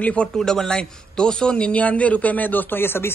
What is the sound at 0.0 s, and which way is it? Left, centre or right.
A man's voice, centre.